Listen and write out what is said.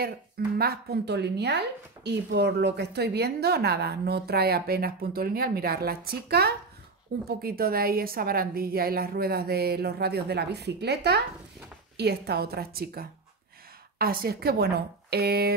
Más punto lineal y por lo que estoy viendo, nada, no trae apenas punto lineal. Mirar la chica, un poquito de ahí esa barandilla y las ruedas de los radios de la bicicleta y esta otra chica. Así es que bueno,